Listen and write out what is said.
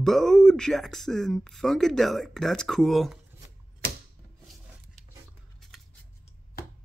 Bo Jackson, Funkadelic. That's cool.